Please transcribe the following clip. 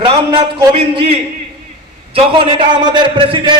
রামনাথ কোবিন্দজি যখন এটা আমাদের প্রেসিডেন্ট।